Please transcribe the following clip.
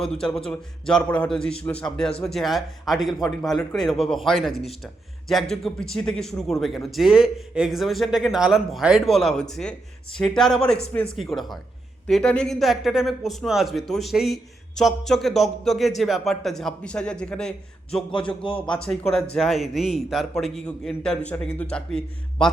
2-4 বছর যাওয়ার পরে হয়তো জিনিসগুলো সামনে আসবে যে হ্যাঁ, আর্টিকেল 14 ভায়োলেট করে এরকমভাবে হয় না জিনিসটা, যে একজনকে পিছিয়ে থেকে শুরু করবে কেন? যে এক্সামিনেশনটাকে null and void বলা হচ্ছে, সেটার আবার এক্সপিরিয়েন্স কী করে হয়? তো এটা নিয়ে কিন্তু একটা টাইমে প্রশ্ন আসবে। তো সেই চকচকে দগদগে যে ব্যাপারটা, 26,000 যেখানে যোগ্য অযোগ্য বাছাই করা যায়নি, তারপরে কি এন্টার বিষয়টা কিন্তু চাকরি।